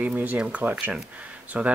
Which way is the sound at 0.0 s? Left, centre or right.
Right.